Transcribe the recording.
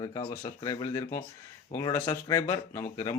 அதுக்காக சப்ஸ்கிரைப் எழுதியிருக்கோம். உங்களோட சப்ஸ்கிரைபர் நமக்கு ரொம்ப.